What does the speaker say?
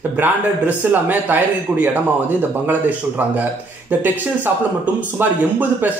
Branded dress எல்லாமே தயாரிக்கக்கூடிய இடமா வந்து இந்த பங்களாதேஷ் சொல்றாங்க. இந்த டெக்ஸ்டைல் ஷாப்ல மட்டும் சுமார் 80%